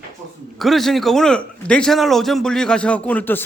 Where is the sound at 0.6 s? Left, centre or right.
Centre.